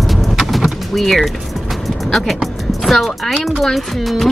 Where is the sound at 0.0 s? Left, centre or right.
Centre.